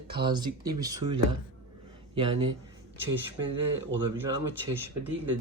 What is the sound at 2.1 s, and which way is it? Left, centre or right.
Speech, centre.